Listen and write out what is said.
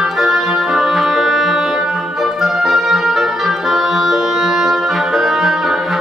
(no speech)